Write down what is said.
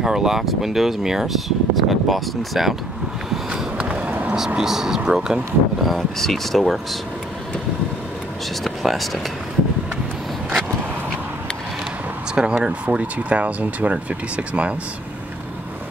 Power locks, windows, mirrors. It's got Boston sound. This piece is broken, but the seat still works. It's just a plastic. It's got 142,256 miles.